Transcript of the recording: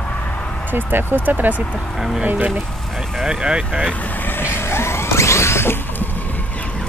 Sí, está justo atrásito. Ah, mira, ahí viene. Ay, ay, ay, ay.